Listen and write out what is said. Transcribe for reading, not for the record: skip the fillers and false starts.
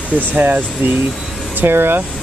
This has the Terra.